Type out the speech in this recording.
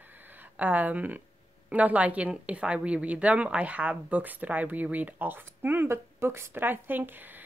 Not like if I reread them, I have books that I reread often, but books that I think